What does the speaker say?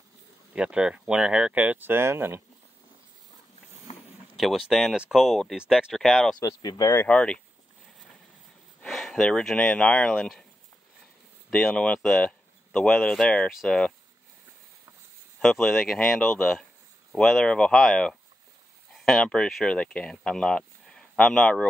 Got their winter hair coats in and can withstand this cold. These Dexter cattle are supposed to be very hardy. They originate in Ireland, dealing with the weather there, so hopefully they can handle the weather of Ohio. And I'm pretty sure they can. I'm not real